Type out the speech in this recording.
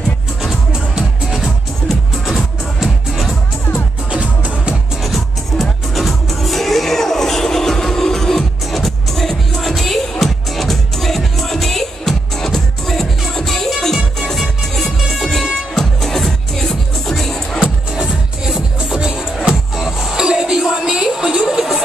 Baby, you want me? Baby, you want me? Baby, you want me?